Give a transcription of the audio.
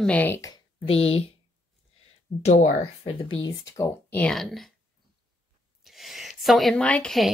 Make the door for the bees to go in. So in my case,